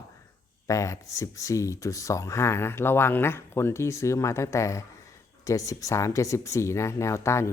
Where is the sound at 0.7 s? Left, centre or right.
Left.